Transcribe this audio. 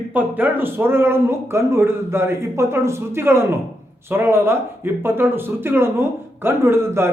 22 ಸ್ವರಗಳನ್ನು ಕಂಡು ಹಿಡಿದಿದ್ದಾರೆ. 22 ಶ್ರುತಿಗಳನ್ನು, ಸ್ವರಗಳಲ್ಲ, 22 ಶ್ರುತಿಗಳನ್ನು ಕಂಡು ಹಿಡಿದಿದ್ದಾರೆ.